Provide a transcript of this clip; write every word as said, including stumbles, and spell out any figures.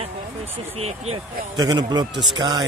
They're gonna blow up the sky.